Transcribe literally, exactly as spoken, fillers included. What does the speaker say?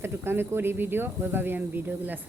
যতটুকু আমি করি ভিডিও, ওইভাবেই আমি ভিডিওগুলো।